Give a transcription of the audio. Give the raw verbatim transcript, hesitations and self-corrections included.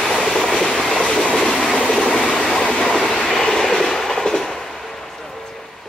(no speech)